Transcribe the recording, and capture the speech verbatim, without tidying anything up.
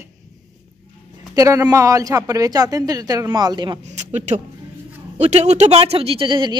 तेरा रुमाल छापर बिच आते तेरा रुमाल देवां। उठो उठो उठो, बाहर सब्जी च चलिए।